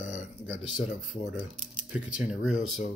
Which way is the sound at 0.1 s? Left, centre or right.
Left.